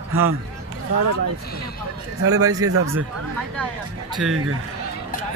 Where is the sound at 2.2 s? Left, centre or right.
Right.